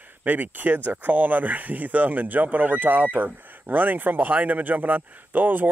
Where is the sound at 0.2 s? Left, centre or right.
Right.